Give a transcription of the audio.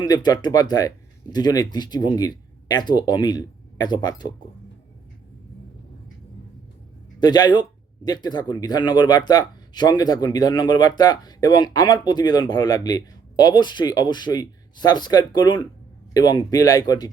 দেব চট্টোপাধ্যায় দুজনের দৃষ্টিভঙ্গির এত অমিল, এত পার্থক্য। তো যাই হোক, দেখতে থাকুন বিধাননগর বার্তা, সঙ্গে থাকুন বিধাননগর বার্তা, এবং আমার প্রতিবেদন ভালো লাগলে অবশ্যই অবশ্যই সাবস্ক্রাইব করুন এবং বেল আইকনটি।